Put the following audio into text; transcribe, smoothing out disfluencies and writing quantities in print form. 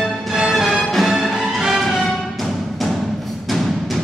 (no speech)